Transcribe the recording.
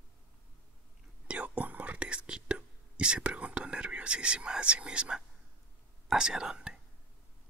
Dio un mordisquito y se preguntó nerviosísima a sí misma, ¿hacia dónde?